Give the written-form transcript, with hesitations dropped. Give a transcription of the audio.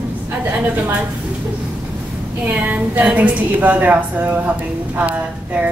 At the end of the month. And then thanks to Evo, they're also helping their